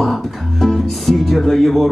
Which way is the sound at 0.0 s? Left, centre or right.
Centre.